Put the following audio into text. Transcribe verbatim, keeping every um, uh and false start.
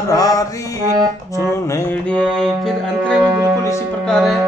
रारी चुनड़ी। फिर अंतरे भी बिल्कुल इसी प्रकार है।